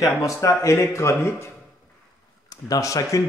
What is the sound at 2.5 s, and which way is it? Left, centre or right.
Speech, left.